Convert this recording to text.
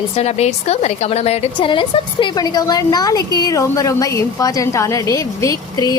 Instant அப்டேட்ஸ்க்கு மறக்காம நம்ம YouTube சேனலை சப்ஸ்கிரைப் பண்ணிக்கோங்க. நாளைக்கு ரொம்ப ரொம்ப இம்பார்ட்டண்ட்டான டே, வீக் 3.